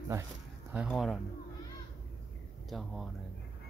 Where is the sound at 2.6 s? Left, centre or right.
Centre.